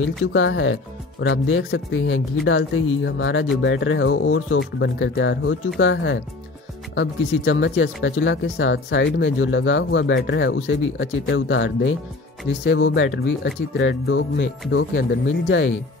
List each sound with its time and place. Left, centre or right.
0.3 s speech: left